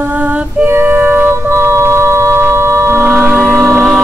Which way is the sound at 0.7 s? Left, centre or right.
Right.